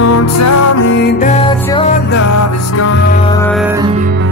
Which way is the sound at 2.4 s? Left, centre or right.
Left.